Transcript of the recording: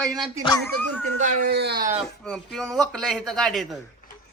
ना तिने इथं दोन तीन गाड्या पिऊन वकलं इथं गाडीत.